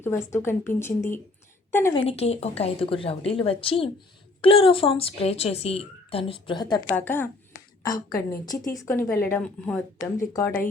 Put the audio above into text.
వస్తూ కనిపించింది. తన వెనకే ఒక ఐదుగురు రౌడీలు వచ్చి క్లోరోఫామ్ స్ప్రే చేసి తను స్పృహ తప్పాక అక్కడి నుంచి తీసుకొని వెళ్ళడం మొత్తం రికార్డ్ అయి.